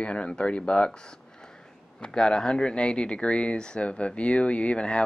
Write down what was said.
330 bucks. You've got 180 degrees of a view. You even have